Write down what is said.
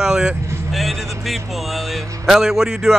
Elliot. Hey to the people, Elliot. Elliot, what do you do